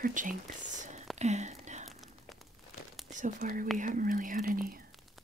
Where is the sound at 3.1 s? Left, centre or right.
Right.